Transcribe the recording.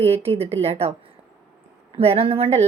Create ചെയ്തിട്ടില്ല കേട്ടോ. വേറെ ഒന്നും കൊണ്ടല്ല.